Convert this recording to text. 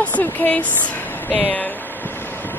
Suitcase and